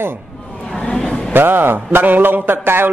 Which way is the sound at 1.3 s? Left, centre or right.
Right.